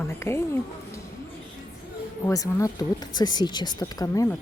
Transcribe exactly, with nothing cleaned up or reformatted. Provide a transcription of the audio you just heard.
Манекені. Ось вона тут, це січаста тканина.